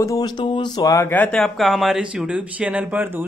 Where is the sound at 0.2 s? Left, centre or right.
Left.